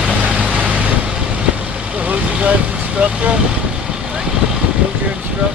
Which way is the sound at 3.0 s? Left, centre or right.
Right.